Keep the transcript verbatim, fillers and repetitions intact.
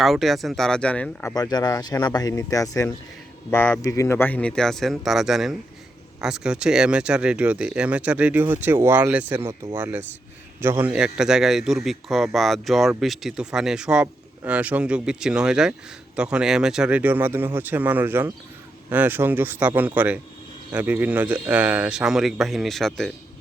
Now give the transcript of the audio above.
স্কাউটে আছেন তারা জানেন, আবার যারা সেনাবাহিনীতে আছেন বা বিভিন্ন বাহিনীতে আছেন তারা জানেন। আজকে হচ্ছে amateur radio day. Amateur radio হচ্ছে ওয়্যারলেসের মতো। ওয়্যারলেস যখন একটা জায়গায় দুর্ভিক্ষ বা ঝড় বৃষ্টি তুফানে সব সংযোগ বিচ্ছিন্ন হয়ে যায়, তখন অ্যামেচার রেডিওর মাধ্যমে হচ্ছে মানুষজন সংযোগ স্থাপন করে বিভিন্ন সামরিক বাহিনীর সাথে।